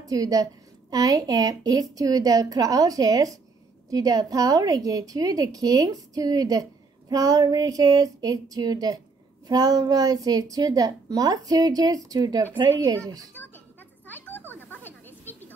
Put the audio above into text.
To the I am is to the closest, to the power, to the kings, to the flowers, is to the flowers, to the multitudes, to the prayers. 頂点に立つ最高峰のパフェのレシピッピ。